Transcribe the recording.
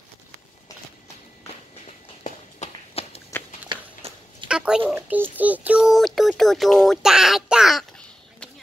Aku pici tu tu tu tu ta ta.